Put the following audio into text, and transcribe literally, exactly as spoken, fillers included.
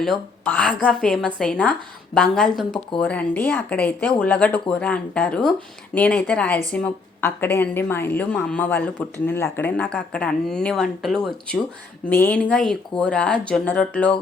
లో బాగా ఫేమస్ అయిన బంగాళదుంప కూర అండి. అక్కడైతే ఉల్లగడ్డ కూర అంటారు. నేనైతే రాయలసీమ అక్కడే అండి మా ఇల్లు, మా అమ్మ వాళ్ళు పుట్టినిల్లు అక్కడే. నాకు అక్కడ అన్ని వంటలు వచ్చు. మెయిన్గా ఈ కూర జొన్న రొట్టెలో.